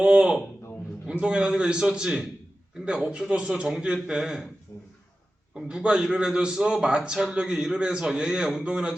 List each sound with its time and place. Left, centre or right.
0.0 s a man's voice: centre
4.7 s a sound: left
5.5 s a man's voice: centre